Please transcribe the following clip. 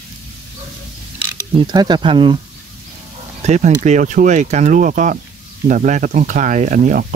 นี่ถ้าจะพัน เทปพันเกลียวช่วยการรั่วก็อันดับแรกก็ต้องคลายอันนี้ออก